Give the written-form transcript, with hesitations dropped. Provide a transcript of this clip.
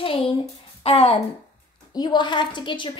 You will have to get your